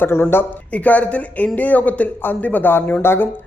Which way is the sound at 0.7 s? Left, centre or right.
Centre.